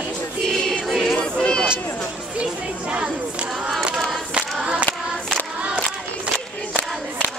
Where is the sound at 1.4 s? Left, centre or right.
Centre.